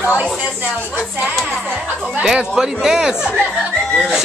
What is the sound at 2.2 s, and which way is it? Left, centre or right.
Speech, centre.